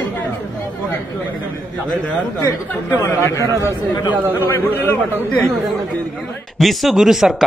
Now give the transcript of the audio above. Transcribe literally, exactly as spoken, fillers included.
Viswaguru Sarkar.